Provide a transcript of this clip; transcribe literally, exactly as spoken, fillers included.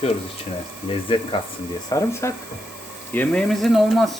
Diyoruz içine lezzet katsın diye. Sarımsak yemeğimizin olmazsa